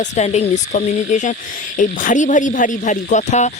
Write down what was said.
Miscommunication, এই ভারী ভারী ভারী ভারী কথা।